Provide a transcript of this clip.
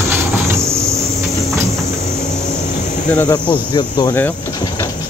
إذا هذا poste ديال الضو هنايا.